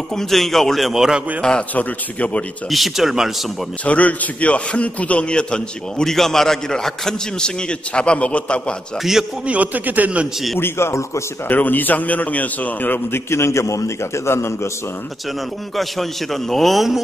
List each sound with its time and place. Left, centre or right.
0.1 s a man's voice: centre
1.8 s a man's voice: left
2.7 s a man's voice: centre
3.8 s a man's voice: left
9.5 s a man's voice: right
10.6 s a man's voice: left
11.4 s a man's voice: left
13.1 s a man's voice: left
15.7 s a man's voice: centre